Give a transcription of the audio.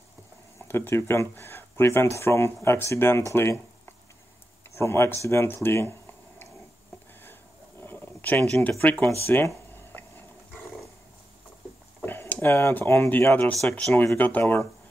that you can prevent from accidentally changing the frequency. And on the other section we've got our